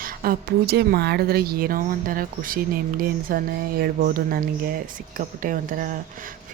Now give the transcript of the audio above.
ಆ ಪೂಜೆ ಮಾಡಿದ್ರೆ ಏನೋ ಒಂಥರ ಖುಷಿ, ನೆಮ್ಮದಿ ಅಂತಲೇ ಹೇಳ್ಬೋದು. ನನಗೆ ಸಿಕ್ಕಾಪಟ್ಟೆ ಒಂಥರ.